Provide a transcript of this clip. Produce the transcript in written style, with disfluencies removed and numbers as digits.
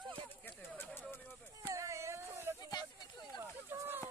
କେତେ?